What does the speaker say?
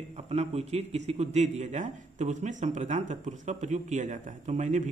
अपना कोई चीज़ किसी को दे दिया जाए तब उसमें संप्रदान तत्पुरुष का प्रयोग किया जाता है। तो मैंने भी।